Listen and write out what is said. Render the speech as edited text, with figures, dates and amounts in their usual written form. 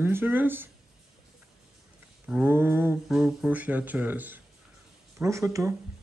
Series. Pro features. Pro photo.